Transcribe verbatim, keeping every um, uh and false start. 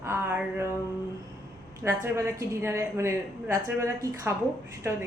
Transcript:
আর রাত্রেবেলা কি ডিনারে, মানে রাত্রেবেলা কি খাবো সেটাও।